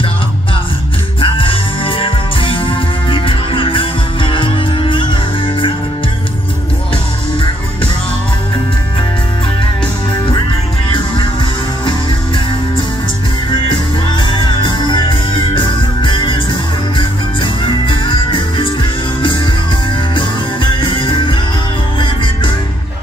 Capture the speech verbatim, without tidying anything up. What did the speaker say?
Stop by. I guarantee you're gonna have a ball learning how to do the watermelon crawl. Well, you can